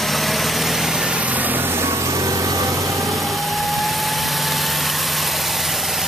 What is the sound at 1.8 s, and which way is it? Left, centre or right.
Vehicle, right.